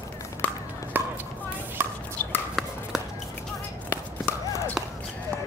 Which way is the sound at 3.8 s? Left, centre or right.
Left.